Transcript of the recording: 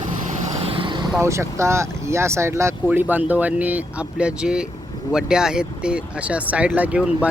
पाहू शकता, या साईडला कोळी बांधवांनी आपल्या जे वड्या आहेत ते अशा साईडला घेऊन.